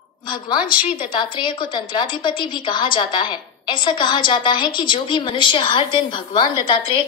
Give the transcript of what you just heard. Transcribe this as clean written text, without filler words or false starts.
भगवान श्री दत्तात्रेय को तंत्राधिपति भी कहा जाता है। ऐसा कहा जाता है कि जो भी मनुष्य हर दिन भगवान दत्तात्रेय।